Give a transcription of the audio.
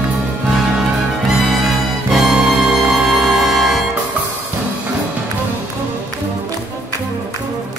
(no speech)